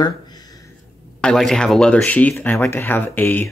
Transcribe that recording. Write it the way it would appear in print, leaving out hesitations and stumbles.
I like to have a leather sheath, and I like to have a